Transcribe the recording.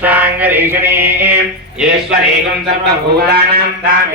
ఈశ్వరీకం సర్వభూతానాం.